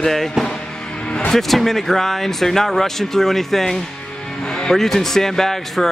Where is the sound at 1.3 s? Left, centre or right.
Centre.